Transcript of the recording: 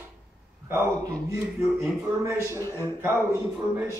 How to give you information and how information.